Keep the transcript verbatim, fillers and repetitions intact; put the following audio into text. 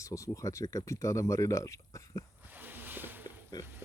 Słuchacie kapitana marynarza.